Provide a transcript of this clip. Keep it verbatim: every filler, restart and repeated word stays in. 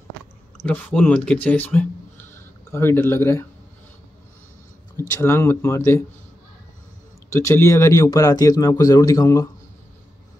मेरा फ़ोन मत गिर जाए इसमें, काफ़ी डर लग रहा है, छलांग मत मार दे। तो चलिए, अगर ये ऊपर आती है तो मैं आपको ज़रूर दिखाऊंगा।